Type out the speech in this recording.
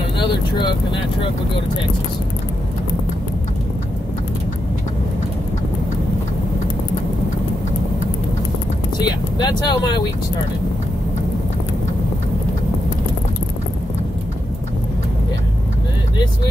Another truck, and that truck would go to Texas. So yeah, that's how my week started. Yeah, this week.